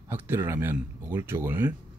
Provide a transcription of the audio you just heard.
확대를 하면 오글조글.